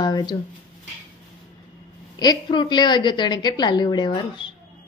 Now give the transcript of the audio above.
આવે જો, એક ફ્રૂટ લેવા ગયો તો એને કેટલા લેવડે વારું.